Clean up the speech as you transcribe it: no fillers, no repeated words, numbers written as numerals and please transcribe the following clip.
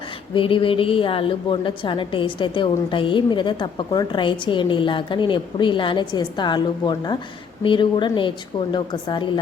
వేడి వేడిగా ఈ ఆలు బోండా చాలా టేస్ట్ అయితే ఉంటాయి. మీరైతే తప్పకుండా ట్రై చేయండి ఇలాగా. నేను ఎప్పుడు ఇలానే చేస్తా ఆలు బోండా. మీరు కూడా నేర్చుకోండి ఒకసారి ఇలా.